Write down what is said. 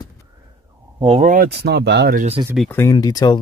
Overall, it's not bad. It just needs to be clean, detailed.